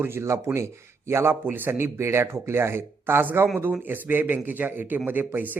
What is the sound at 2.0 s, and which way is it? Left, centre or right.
Speech, right.